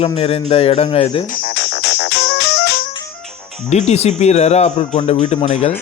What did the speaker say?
நிறைந்த இடங்க இது. DTCP RERA approve கொண்ட வீட்டு மனைகள்.